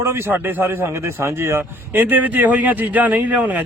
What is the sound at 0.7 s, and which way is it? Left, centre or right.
Speech, right.